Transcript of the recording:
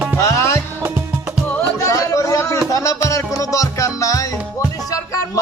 থাক, উষার করিয়া বিছানা পাড়ার কোনো দরকার নাই। সরকার।